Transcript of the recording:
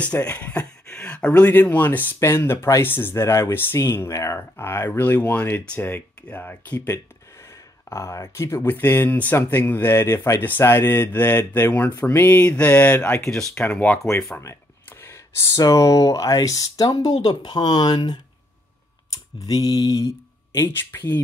I really didn't want to spend the prices that I was seeing there. I really wanted to keep it within something that if I decided that they weren't for me, that I could just kind of walk away from it. So I stumbled upon the HP.